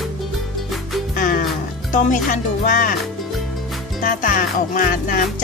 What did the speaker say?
ต้มให้ท่านดูว่า หน้าตาออกมาน้ำ